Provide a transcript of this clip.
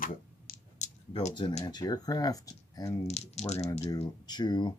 Built-in anti-aircraft, and we're going to do 2.